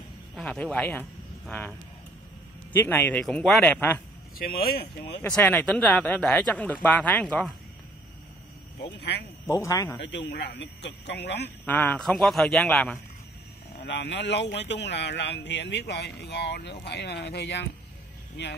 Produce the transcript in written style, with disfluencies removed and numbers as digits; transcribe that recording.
À, thứ bảy hả? À, chiếc này thì cũng quá đẹp ha. Xe mới, xe mới. Cái xe này tính ra để chắc cũng được 3 tháng có. 4 tháng. 4 tháng hả? Nói chung là nó cực công lắm. À, không có thời gian làm à? Làm nó lâu, nói chung là làm thì anh biết rồi, gò nó phải là thời gian. Nhà.